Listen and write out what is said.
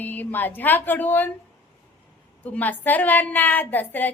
माझ्याकडून तुम्हा सर्वांना दसऱ्या.